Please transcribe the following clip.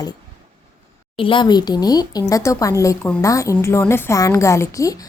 ఇలా వీటిని ఎండతో పని లేకుండా ఇంట్లోనే ఫ్యాన్ గాలికి.